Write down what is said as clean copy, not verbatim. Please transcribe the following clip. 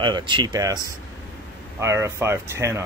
I have a cheap ass IRF510